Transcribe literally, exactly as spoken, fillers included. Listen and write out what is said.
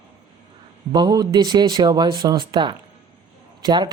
बहुउद्देशीय सेवाभावी संस्था चार.